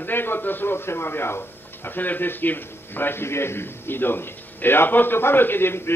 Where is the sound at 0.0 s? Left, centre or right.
Left.